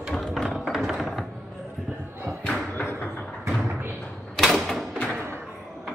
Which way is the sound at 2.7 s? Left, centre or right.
Left.